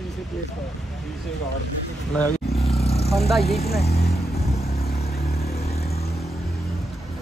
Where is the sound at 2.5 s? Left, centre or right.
Centre.